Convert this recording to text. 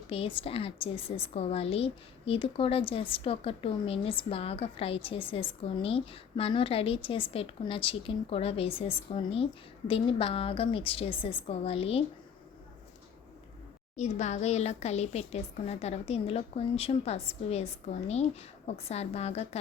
Paste add చేసేసుకోవాలి. ఇది కూడా జస్ట్ ఒక 2 మినిట్స్ బాగా ఫ్రై చేసేసుకొని మనం రెడీ చేసి పెట్టుకున్న చికెన్ కూడా వేసేసుకొని దీన్ని బాగా మిక్స్ చేసేసుకోవాలి. ఇది బాగా ఇలా కలిపి పెట్టేసుకున్న తర్వాత ఇందులో కొంచెం పసుపు వేసుకొని ఒకసారి బాగా.